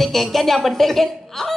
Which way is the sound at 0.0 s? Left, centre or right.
Centre.